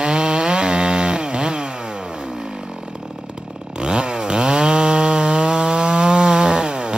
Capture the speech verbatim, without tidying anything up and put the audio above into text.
(no speech)